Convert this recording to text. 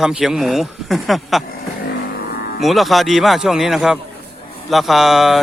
ทำเขียงหมู หมูราคาดีมากช่วงนี้นะครับ ราคา